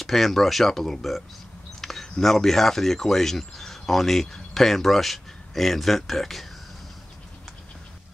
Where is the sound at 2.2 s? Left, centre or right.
Centre.